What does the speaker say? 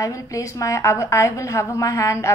I will hover my hand.